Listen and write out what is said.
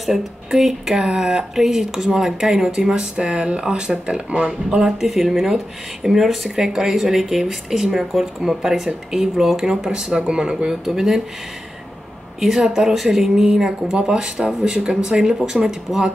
Et kõik reisid, kus ma olen käinud viimastel aastatel, ma olen alati filminud ja minu arust see Kreeka reis oligi vist esimene kord, kui ma päriselt ei vloginud pärast seda, kui ma nagu YouTube'i teen. Ja saate aru, see oli nii nagu vabastav või sihuke, et ma sain lõpuks ometi puhata.